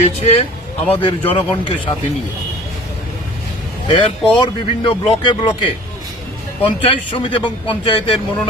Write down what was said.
দিয়েছে আমাদের জনগণকে সাথে নিয়ে। এরপর বিভিন্ন ব্লকে ব্লকে পঞ্চায়েত সমিতি এবং পঞ্চায়েতের মনোনয়ন।